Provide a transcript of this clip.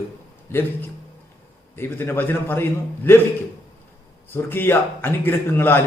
ലഭിക്കും. ദൈവത്തിന്റെ വചനം പറയുന്നു, ലഭിക്കും. സ്വർഗീയ അനുഗ്രഹങ്ങളാലും.